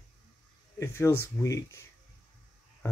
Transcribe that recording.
It feels weak.